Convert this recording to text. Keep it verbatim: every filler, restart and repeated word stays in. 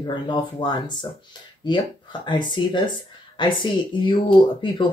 Your loved ones. Yep, I see this. I see you people.